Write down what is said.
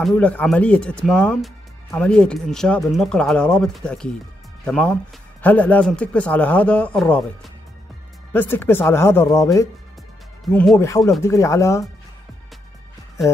عم يقول لك عملية إتمام عملية الإنشاء بالنقر على رابط التأكيد. تمام، هلأ لازم تكبس على هذا الرابط. بس تكبس على هذا الرابط يقوم هو بيحولك دغري على.